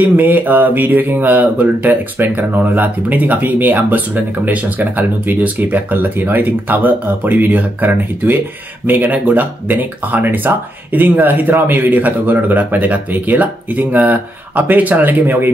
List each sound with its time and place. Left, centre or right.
0.0 s speech: right